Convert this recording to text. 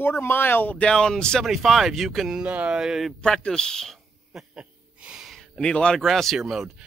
Quarter mile down 75, you can practice. I need a lot of grass here mode.